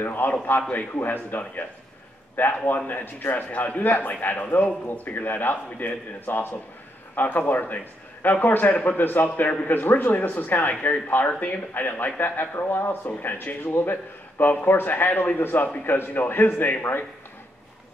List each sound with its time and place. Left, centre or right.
0.0 s a man's voice: left